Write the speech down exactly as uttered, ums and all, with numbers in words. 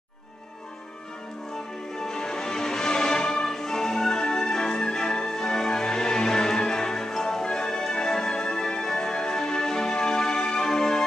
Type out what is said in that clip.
(no speech)